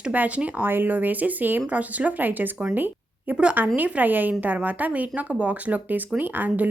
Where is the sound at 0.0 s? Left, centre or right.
Right.